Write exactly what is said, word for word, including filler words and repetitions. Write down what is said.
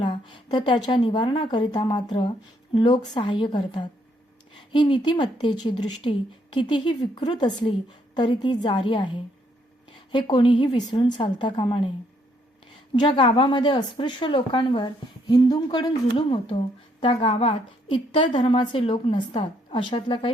तर त्याच्या निवारणाकरिता मात्र लोक सहाय्य करतात. ही नीतिमत्तेची दृष्टी कितीही विकृत असली तरी ती जारी आहे, हे कोणीही विसरून चालता कामा नये. ज्या गावामध्ये अस्पृश्य लोकांवर हिंदूंकडून जुलूम होतो, त्या गावात इतर धर्माचे लोक नसतात अशातला काही.